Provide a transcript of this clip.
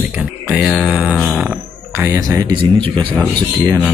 Kayak saya di sini juga selalu sedia.